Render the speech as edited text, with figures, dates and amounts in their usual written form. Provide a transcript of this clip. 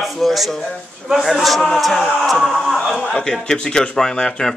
Floor, so I had to show my talent tonight. Okay, Poughkeepsie coach Brian Laughter.